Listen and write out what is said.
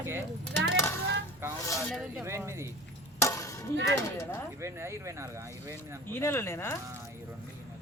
28. 28, 24, 28. ఈ నెలనేనా? ఈ రెండు ఈ నెల.